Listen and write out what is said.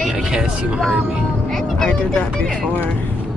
I can't see behind me. I did that before.